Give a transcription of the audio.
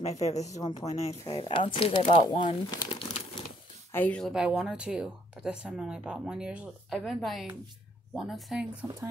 My favorite. This is 1.95 ounces. I bought one. I usually buy one or two, but this time I only bought one. Usually, I've been buying one of things sometimes.